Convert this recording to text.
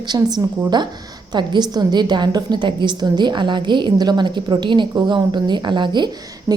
ఇన్ఫెక్షన్స్ను కూడా తగ్గిస్తుంది, డాండ్రఫ్ని తగ్గిస్తుంది. అలాగే ఇందులో మనకి ప్రోటీన్ ఎక్కువగా ఉంటుంది. అలాగే.